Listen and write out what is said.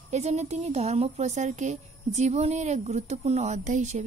এজন্য তিনি ধর্মপ্রচারকে জীবনের এক গুরুত্বপূর্ণ অধ্যায় হিসেবে।